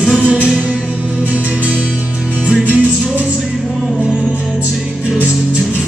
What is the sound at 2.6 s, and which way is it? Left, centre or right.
Music, right.